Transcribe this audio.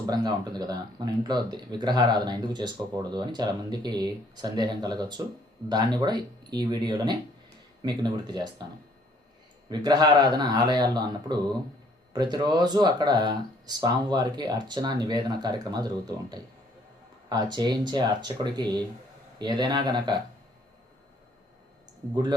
శుభ్రంగా ఉంటుంది కదా, మన ఇంట్లో విగ్రహారాధన ఎందుకు చేసుకోకూడదు అని చాలామందికి సందేహం కలగచ్చు. దాన్ని కూడా ఈ వీడియోలోనే మీకు నివృత్తి చేస్తాను. విగ్రహారాధన ఆలయాల్లో అన్నప్పుడు ప్రతిరోజు అక్కడ స్వామివారికి అర్చన నివేదన కార్యక్రమాలు జరుగుతూ ఉంటాయి. ఆ చేయించే అర్చకుడికి ఏదైనా గనక గుడిలో